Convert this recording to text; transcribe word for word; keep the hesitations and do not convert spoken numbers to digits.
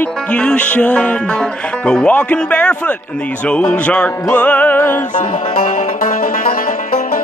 You should go walking barefoot in these Ozark woods.